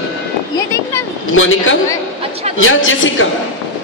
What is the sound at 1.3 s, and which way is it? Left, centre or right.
A man's voice, left.